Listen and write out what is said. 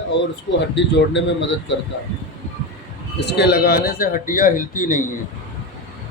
और उसको हड्डी जोड़ने में मदद करता है। इसके लगाने से हड्डियाँ हिलती नहीं हैं।